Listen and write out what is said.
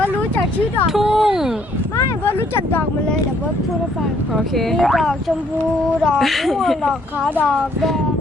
รู้จักชื่อดอก ทุ่ง ไม่เบิร์ดรู้จักดอกมันเลยเดี๋ยวเบิร์ดพูดให้ฟัง โอเค มีดอกชมพู ดอกม่วง ดอกขาว ดอกแดง